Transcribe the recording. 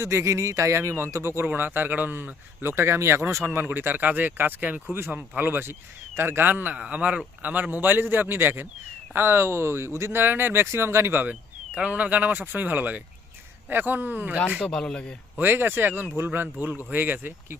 দেখিনি, তাই আমি মন্তব্য করব না। তার কারণ লোকটাকে আমি এখনও সম্মান করি, তার কাজকে আমি খুবই ভালোবাসি। তার গান আমার আমার মোবাইলে যদি আপনি দেখেন, ওই উদিত নারায়ণের ম্যাক্সিমাম গানই পাবেন, কারণ ওনার গান আমার সবসময় ভালো লাগে। এখন গান তো ভালো লাগে। হয়ে গেছে, একদম ভুল ভ্রান্ত ভুল হয়ে গেছে, কি।